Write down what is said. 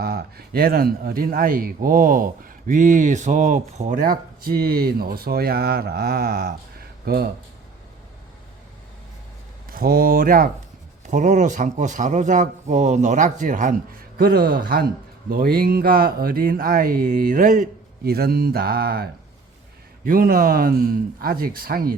얘는 어린아이고 위소 포략지 노소야라. 그 포략, 포로로 삼고 사로잡고 노락질한 그러한 노인과 어린아이를 이른다. 유는 아직 상이.